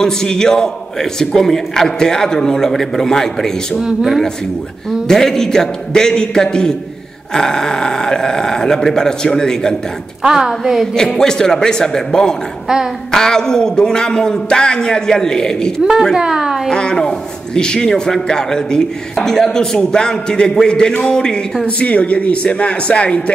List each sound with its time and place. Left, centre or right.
0.0 s a man's voice: centre
3.8 s a woman's voice: centre
5.0 s a man's voice: centre
10.2 s a woman's voice: centre
11.1 s a man's voice: centre
15.8 s a woman's voice: centre
16.6 s a man's voice: centre